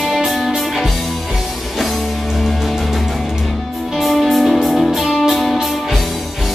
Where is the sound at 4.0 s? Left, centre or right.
Centre.